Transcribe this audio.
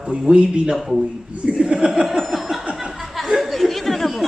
Po, wavy lang po, wavy. Hindi talaga.